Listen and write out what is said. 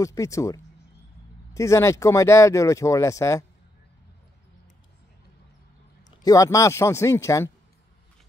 Picúr. 11-kor majd eldől, hogy hol leszel. Jó, hát más sansz nincsen.